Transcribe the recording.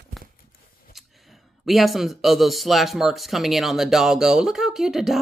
We have some of those slash marks coming in on the doggo. Look how cute the